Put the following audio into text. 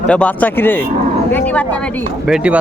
এ বাচ্চা কি রে? বেটি বাচ্চা, বেটি। বেটি।